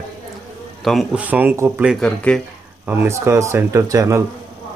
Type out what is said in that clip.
तो हम उस सॉन्ग को प्ले करके हम इसका सेंटर चैनल।